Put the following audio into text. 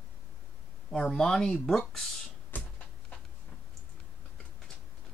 Armoni Brooks.